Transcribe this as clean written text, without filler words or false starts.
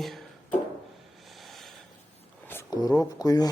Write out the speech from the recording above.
З коробкою.